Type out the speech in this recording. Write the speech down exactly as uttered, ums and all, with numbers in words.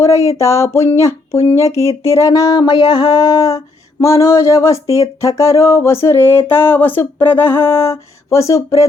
పూరయితా పుణ్యః పుణ్యకీర్తిరనామయః. మనోజవస్తీర్థకరో వసురేతా వసుప్రదః వసుప్ర.